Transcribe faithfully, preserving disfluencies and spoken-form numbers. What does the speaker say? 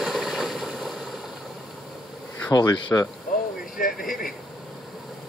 Holy shit. Holy shit, baby.